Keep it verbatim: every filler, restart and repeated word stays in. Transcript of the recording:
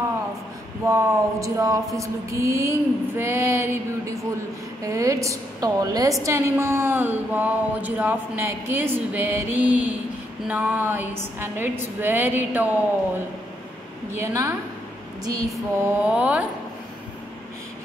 Wow, giraffe is looking very beautiful. It's tallest animal. Wow, giraffe neck is very nice and it's very tall. ये ना G for.